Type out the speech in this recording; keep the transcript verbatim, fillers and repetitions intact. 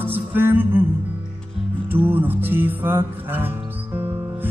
Zu finden und du noch tiefer gräbst.